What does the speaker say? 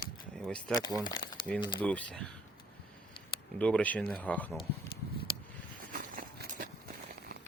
І ось так він здувся. Добре, що не гахнув.